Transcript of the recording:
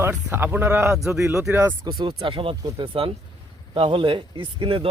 আপনারা যদি লতিরাজ কচু চাষাবাদ করতে চান তাহলে স্ক্রিনে দেওয়া।